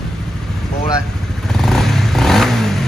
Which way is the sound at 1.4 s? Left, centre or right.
Centre.